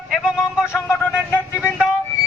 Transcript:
এবং অঙ্গ সংগঠনের নেতৃবৃন্দ।